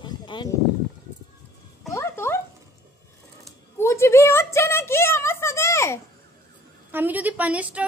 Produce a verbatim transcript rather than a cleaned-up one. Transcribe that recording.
ও তোর কুছ ভি হচ্ছে নাকি আমার সাথে? আমি যদি পানিশটা।